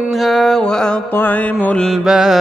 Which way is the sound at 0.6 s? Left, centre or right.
Centre.